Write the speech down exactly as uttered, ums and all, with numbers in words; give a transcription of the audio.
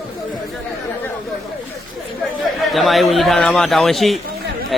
ကျန်းမာရေးဝန်ကြီးဌာနမှတာဝန်ရှိ။